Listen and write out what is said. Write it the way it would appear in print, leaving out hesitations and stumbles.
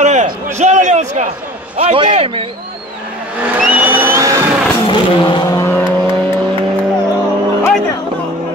Shëre Leonska! Hajde! Hajde!